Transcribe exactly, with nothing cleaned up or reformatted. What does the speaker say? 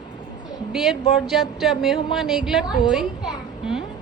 বিয়ের বরযাত্রা, মেহমান এগুলা কই? হুম।